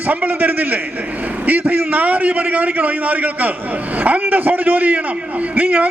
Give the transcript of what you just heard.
ശമ്പളം തരുന്നില്ലേ? ഈ നാറിയ പണി കാണിക്കണോ ഈ നാറികൾക്ക്? അന്തസ്സോടെ ജോലി ചെയ്യണം നിങ്ങൾ.